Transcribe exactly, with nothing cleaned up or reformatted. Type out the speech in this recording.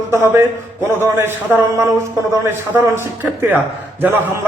হবে। কোনো ধরনের সাধারণ মানুষ, কোনো ধরনের সাধারণ শিক্ষার্থীরা যেন হামলা।